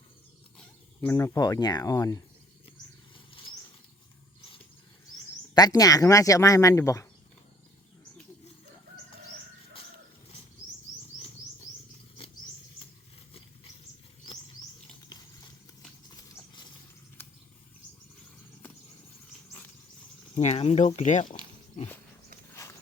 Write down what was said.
มันมาเพาะหญ้าอ่อน ตัดหญ้าขึ้นมาสิเอามาให้มันอยู่บ่ หญ้ามันดกอยู่แล้ว